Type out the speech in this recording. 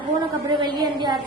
போனதுக்கப்புறம் வெளியே வந்து.